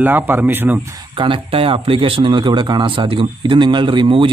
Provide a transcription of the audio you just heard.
എല്ലാ പെർമിഷനും കണക്റ്റായ ആപ്ലിക്കേഷൻ നിങ്ങൾക്ക് ഇവിടെ കാണാൻ സാധിക്കും. ഇത് നിങ്ങൾ റിമൂവ്.